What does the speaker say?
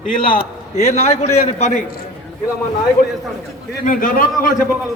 ఇలా ఏ నాయకుడు చేయని పని ఇలా మా నాయకుడు చేస్తాడు. ఇది మేము గర్వంగా కూడా చెప్పగలుగుతాం.